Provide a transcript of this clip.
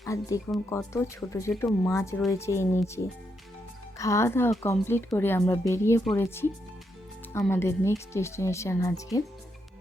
আর দেখুন কত ছোট ছোট মাছ রয়েছে এই নিচে। খাওয়া দাওয়া কমপ্লিট করে আমরা বেরিয়ে পড়েছি আমাদের নেক্সট ডেস্টিনেশন আজকের।